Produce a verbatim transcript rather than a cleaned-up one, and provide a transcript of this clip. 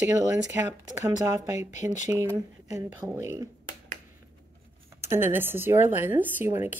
To get the lens cap comes off by pinching and pulling. And then this is your lens. You want to